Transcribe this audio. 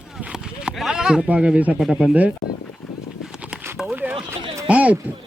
சிறப்பாக வீசப்பட்ட பந்து அவுட்.